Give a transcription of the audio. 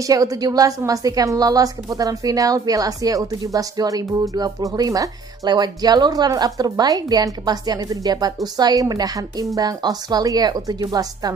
Indonesia U17 memastikan lolos ke putaran final Piala Asia U17 2025 lewat jalur runner-up terbaik dan kepastian itu didapat usai menahan imbang Australia U17.